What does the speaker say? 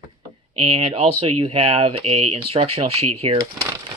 And also you have a instructional sheet here.